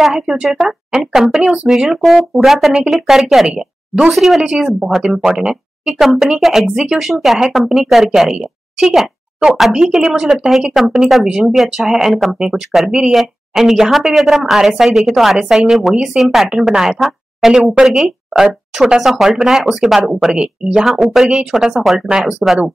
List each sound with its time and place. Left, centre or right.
0.0 s a woman's voice: centre
4.1 s a woman's voice: centre